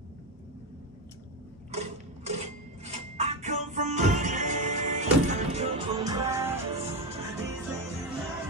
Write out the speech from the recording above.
I come from money. I come from grass.